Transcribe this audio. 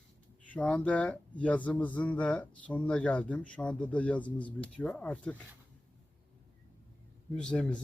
Şu anda yazımızın da sonuna geldim. Şu anda da yazımız bitiyor. Artık müzemizi